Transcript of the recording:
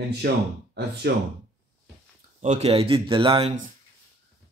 And shown, as shown. Okay, I did the lines.